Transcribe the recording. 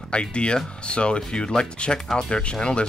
idea. So if you'd like to check out their channel, there's